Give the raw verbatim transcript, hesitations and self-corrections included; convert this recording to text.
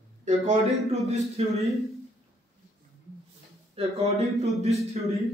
According to this theory, according to this theory.